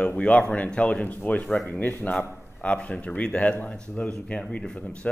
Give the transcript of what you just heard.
We offer an intelligence voice recognition option to read the headlines to those who can't read it for themselves.